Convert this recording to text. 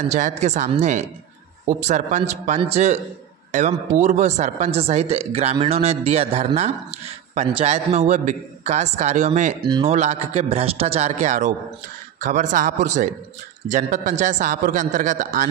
पंचायत के सामने उप सरपंच, पंच एवं पूर्व सरपंच सहित ग्रामीणों ने दिया धरना। पंचायत में हुए विकास कार्यों में 9 लाख के भ्रष्टाचार के आरोप। खबर शाहपुर से। जनपद पंचायत शाहपुर के अंतर्गत आने।